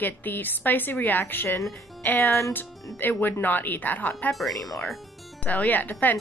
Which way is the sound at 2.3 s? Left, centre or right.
Left.